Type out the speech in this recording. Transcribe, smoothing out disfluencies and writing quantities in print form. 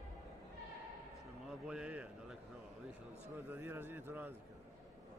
Sve malo bolje je, daleko toga, ali više, ali skoro da dvije razine to razlika.